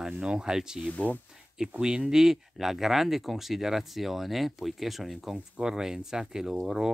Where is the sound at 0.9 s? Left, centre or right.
Left.